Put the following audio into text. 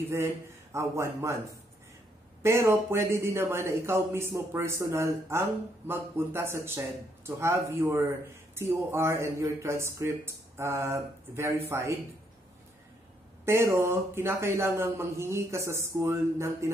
Even 1 month. Pero pwede din naman na ikaw mismo personal ang magpunta sa CHED to have your TOR and your transcript verified. Pero kinakailangang manghingi ka sa school ng